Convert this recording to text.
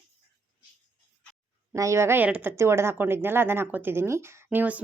ನಾ ಇವಾಗ 2 ತತ್ತಿ ಒಡೆದು ಹಾಕ್ಕೊಂಡಿದ್ನಲ್ಲ, ಅದನ್ನು ಹಾಕ್ಕೋತಿದ್ದೀನಿ. ನೀವು.